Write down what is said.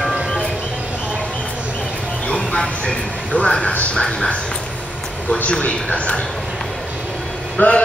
4番線ドアが閉まります。ご注意ください。